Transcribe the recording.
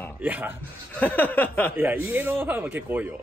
いや、イエローファンは結構多いよ。